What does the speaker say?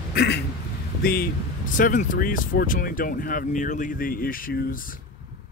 The 7.3s fortunately don't have nearly the issues.